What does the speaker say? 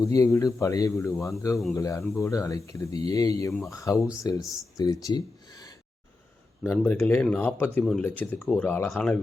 புதிய வீடு, பழைய வீடு வாங்க உங்களை அன்போடு அழைக்கிறது AM house sales, Trichy. நண்பர்களே, 43 லட்சத்துக்கு ஒரு அழகான.